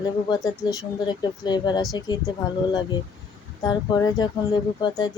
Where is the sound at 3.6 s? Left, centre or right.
Centre.